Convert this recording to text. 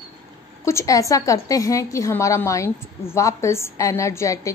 कुछ ऐसा करते हैं कि हमारा माइंड वापस एनर्जेटिक।